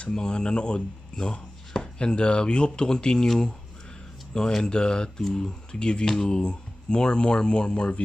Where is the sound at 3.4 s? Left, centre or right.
Centre.